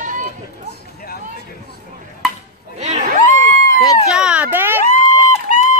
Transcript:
Good job, babe.